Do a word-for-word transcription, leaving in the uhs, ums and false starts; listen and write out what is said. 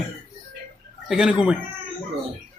এখানে ঘুমাই।